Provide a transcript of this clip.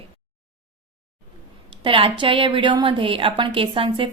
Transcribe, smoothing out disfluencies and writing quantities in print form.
तर आजच्या या व्हिडिओमध्ये आपण केसांचे